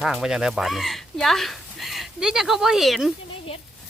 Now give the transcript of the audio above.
ทางไปยังไงบาทนี่ อย่า นี่จะเขาบ่เห็น ยังได้เฮ็ด